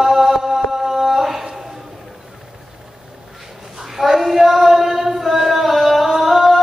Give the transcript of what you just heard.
حي على الفلاح.